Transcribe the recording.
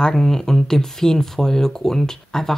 Und dem Feenvolk und einfach